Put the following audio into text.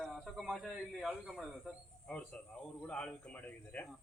ಅಶೋಕ ಮಹಾಶಯ ಇಲ್ಲಿ ಆಳ್ವಿಕೆ ಮಾಡಿದ್ರು ಸರ್? ಹೌದು ಸರ್, ಅವರು ಕೂಡ ಆಳ್ವಿಕೆ ಮಾಡಿ ಹೋಗಿದ್ದಾರೆ.